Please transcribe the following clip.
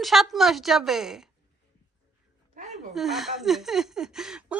7 মাস যাবে।